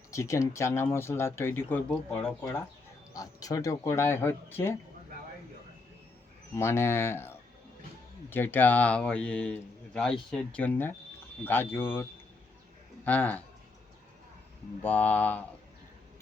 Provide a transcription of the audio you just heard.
Chicken chana masala তৈরি করব বড় কড়া, আর ছোট কড়াই হচ্ছে মানে যেটা ওই রাইসের জন্যে গাজর, হ্যাঁ, বা।